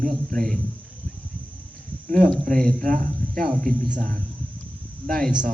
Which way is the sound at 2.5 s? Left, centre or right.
Centre.